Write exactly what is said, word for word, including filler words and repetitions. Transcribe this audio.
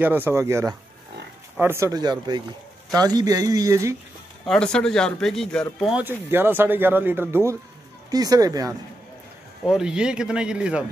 ग्यारह सवा ग्यारह, अड़सठ हजार रुपये की ताजी ब्याई हुई है जी, अड़सठ हजार रुपये की घर पहुंच, ग्यारह साढ़े ग्यारह लीटर दूध, तीसरे ब्याह। और ये कितने की ली साहब?